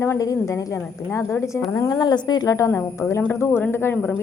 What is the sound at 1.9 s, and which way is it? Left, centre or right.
Speech, left.